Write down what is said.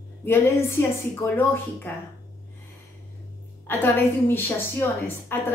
Violencia psicológica, a través de humillaciones, a